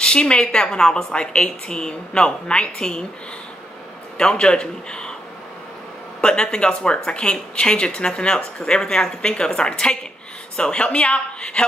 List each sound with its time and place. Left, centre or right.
0.0 s speech: centre
4.2 s speech: centre
6.2 s a woman's voice: centre